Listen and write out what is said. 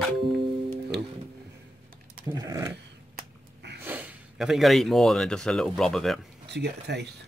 I think you got to eat more than just a little blob of it. To get a taste.